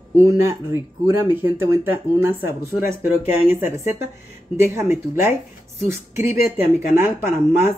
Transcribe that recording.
Una ricura, mi gente bonita, una sabrosura. Espero que hagan esta receta. Déjame tu like, suscríbete a mi canal para más.